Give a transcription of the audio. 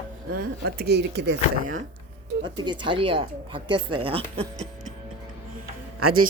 어? 어떻게 이렇게 됐어요? 어떻게 자리가 바뀌었어요? 아저씨.